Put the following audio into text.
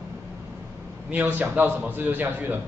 你有想到什么事就下去了。